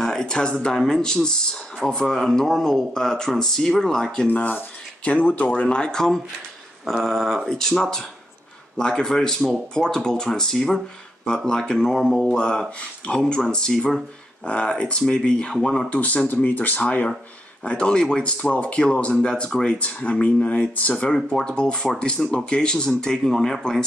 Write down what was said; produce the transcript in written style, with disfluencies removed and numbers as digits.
It has the dimensions of a normal transceiver, like in Kenwood or an ICOM. It's not like a very small portable transceiver, but like a normal home transceiver. It's maybe 1 or 2 centimeters higher. It only weighs 12 kilos, and that's great. I mean, it's very portable for distant locations and taking on airplanes.